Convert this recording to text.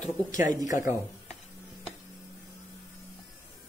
Cucchiai di cacao.